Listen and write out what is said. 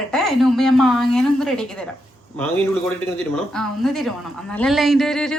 അതിന് മുമ്പ് ഞാൻ മാങ്ങേനൊന്ന് റെഡിയാക്കി തരാം. മാങ്ങേന്റെ ഉള്ളിൽ കൂടെ ഇട്ടിങ്ങനെ തിരുമണം. ആ, ഒന്ന് തിരുമണം, എന്നാലല്ലേ അതിന്റെ ഒരു